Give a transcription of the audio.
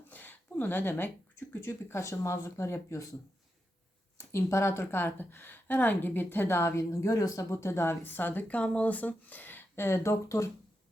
Bunu ne demek? Küçük küçük bir kaçınmazlıklar yapıyorsun. İmparator kartı, herhangi bir tedavi görüyorsa bu tedavi sadık kalmalısın. Doktor.